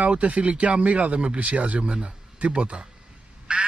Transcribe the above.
Ούτε θηλυκιά μύγα δεν με πλησιάζει εμένα. Τίποτα.